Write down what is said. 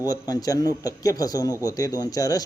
90-95% फसवणूक होते. दोन चारच.